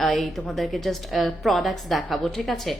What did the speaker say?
এই তোমাদেরকে just products দেখাবো, ঠিক আছে?